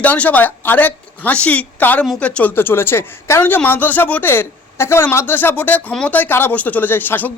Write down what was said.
বিধানসভায় আরেক হাসি কার মুখে চলতে চলেছে? কারণ যে মাদ্রাসা বোর্ডের একেবারে মাদ্রাসা বোর্ডে ক্ষমতায় কারা বসতে চলেছে, শাসক।